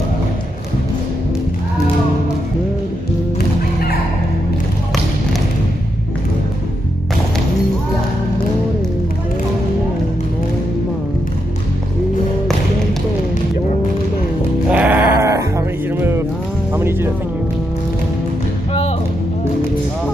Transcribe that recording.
I'm gonna need you to move. I'm gonna need you to thank you. Oh.